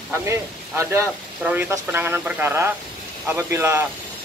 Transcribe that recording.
Kami ada prioritas penanganan perkara apabila.